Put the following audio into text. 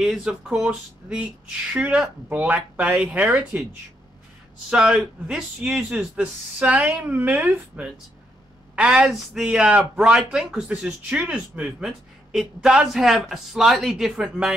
Is, of course, the Tudor Blackbay Heritage. So this uses the same movement as the Breitling, because this is Tudor's movement. It does have a slightly different main.